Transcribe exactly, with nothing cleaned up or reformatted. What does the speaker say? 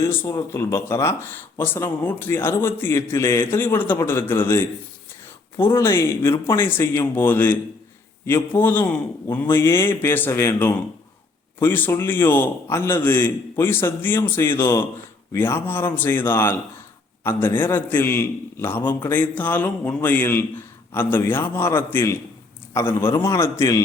சூரத்துல் பக்கரா வசனம் நூற்றி அறுபத்தி எட்டிலே தெளிவுபடுத்தப்பட்டிருக்கிறது. பொருளை விற்பனை செய்யும் போது எப்போதும் உண்மையே பேச வேண்டும். பொய் சொல்லியோ அல்லது பொய் சத்தியம் செய்தோ வியாபாரம் செய்தால் அந்த நேரத்தில் லாபம் கிடைத்தாலும் உண்மையில் அந்த வியாபாரத்தில் அதன் வருமானத்தில்.